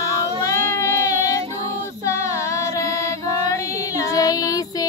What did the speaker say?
जैसे।